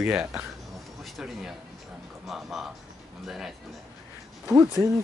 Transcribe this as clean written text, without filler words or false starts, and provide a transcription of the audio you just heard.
げえ。男一人にはなんかまあまあ問題ないですよね。僕全